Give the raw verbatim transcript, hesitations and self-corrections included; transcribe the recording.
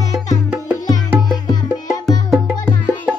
कंधी लगने घर में बहू बुलाने।